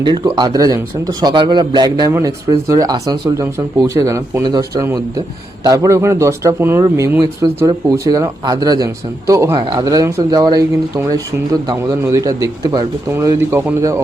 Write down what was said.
Two Adra junction. তো সকালবেলা black diamond express ধরে আসানসোল জাংশন পৌঁছে গেলাম 9:45টার মধ্যে। তারপরে ওখানে 10:15 মেমু এক্সপ্রেস ধরে পৌঁছে গেলাম আদ্রা জাংশন। তো হ্যাঁ, আদ্রা জাংশন যাওয়ার আগে কিন্তু তোমরা এই সুন্দর দামোদর নদীটা দেখতে পারবে। তোমরা যদি কখনো যাও।